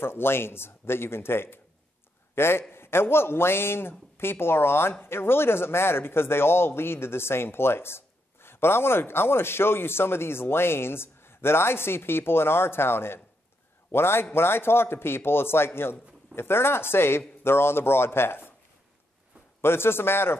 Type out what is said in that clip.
Lanes that you can take. Okay? And what lane people are on, it really doesn't matter because they all lead to the same place. But I want to show you some of these lanes that I see people in our town in. When I talk to people, it's like, if they're not saved, they're on the broad path. But it's just a matter of